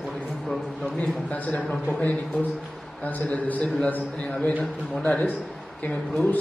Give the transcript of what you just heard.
Por ejemplo, lo mismo, cánceres broncogénicos, cánceres de células en avenas pulmonares, que me producen.